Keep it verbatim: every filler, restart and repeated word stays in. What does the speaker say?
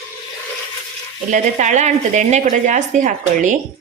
ಇಲ್ಲದೆ ತಳ ಅಂಟದೆ, ಎಣ್ಣೆ ಕೂಡ ಜಾಸ್ತಿ ಹಾಕ್ಕೊಳ್ಳಿ.